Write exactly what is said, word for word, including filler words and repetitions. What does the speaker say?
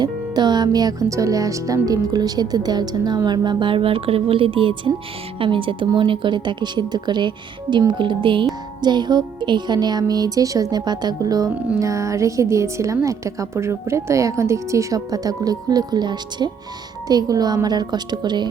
তো আমি এখন চলে আসলাম ডিমগুলো সেদ্ধ দেওয়ার জন্য। আমার মা বারবার করে বলে দিয়েছেন আমি যাতে মনে করে তাকে সেদ্ধ করে ডিমগুলো দেই। যাই হোক, এখানে আমি এই যে সজনে পাতাগুলো রেখে দিয়েছিলাম একটা কাপড়ের উপরে, তো এখন দেখছি সব পাতাগুলো খুলে খুলে আসছে। তো এগুলো আমার আর কষ্ট করে।